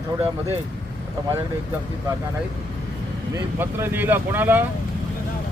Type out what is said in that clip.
आठवड्यामध्ये आता माझ्याकडे एकदम ती जागा नाही. मी पत्र लिहिलं कोणाला?